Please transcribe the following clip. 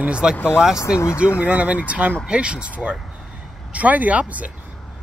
Is like the last thing we do and we don't have any time or patience for it. Try the opposite.